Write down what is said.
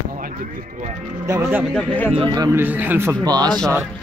دابا دابا دابا. ملي نحن في البشر.